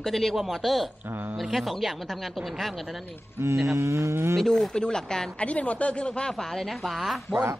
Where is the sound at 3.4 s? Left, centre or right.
Right.